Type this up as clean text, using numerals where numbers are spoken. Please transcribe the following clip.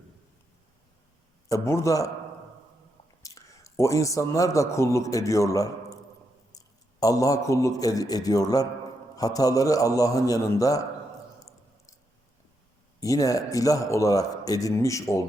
Burada o insanlar da kulluk ediyorlar. Allah'a kulluk ediyorlar. Hataları Allah'ın yanında yine ilah olarak edinmiş.